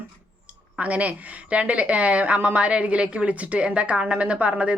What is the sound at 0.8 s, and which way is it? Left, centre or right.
Speech, right.